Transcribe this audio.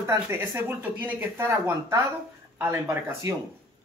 Ese bulto tiene que estar aguantado a la embarcación.